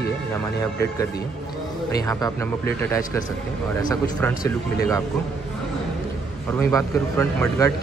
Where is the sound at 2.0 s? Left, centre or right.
Centre.